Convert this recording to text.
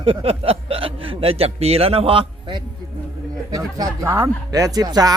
ได้จากปีแล้วนะพ่อ 83 83